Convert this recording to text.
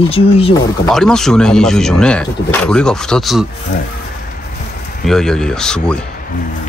20以上あるかも。ありますよね、20以上ね。それが2つ。はい。いやいやいや、すごい。